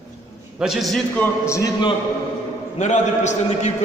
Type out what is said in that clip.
Значить, згідно наради представників.